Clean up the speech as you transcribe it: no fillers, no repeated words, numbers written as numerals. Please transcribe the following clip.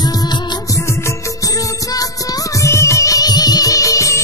ना जा रोका कोई।